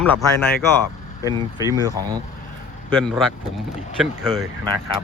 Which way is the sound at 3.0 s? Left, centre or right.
Centre.